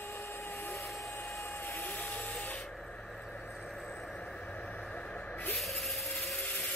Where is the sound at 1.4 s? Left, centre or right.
Left.